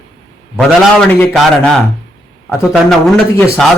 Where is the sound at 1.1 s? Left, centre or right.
Centre.